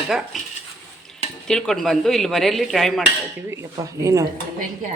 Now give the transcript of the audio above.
ತಿಳ್ಕೊಂಡು ಬಂದು ಇಲ್ಲಿ ಮನೆಯಲ್ಲಿ ಟ್ರೈ ಮಾಡ್ತಾ ಇದ್ದೀವಿ. ಯಪ್ಪ, ಏನು? ಬೆಂಕಿ.